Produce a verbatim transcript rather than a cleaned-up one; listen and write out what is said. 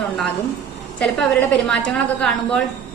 ഉണ്ടാകും. ചിലപ്പോൾ അവരുടെ പെരുമാറ്റങ്ങളൊക്കെ കാണുമ്പോൾ.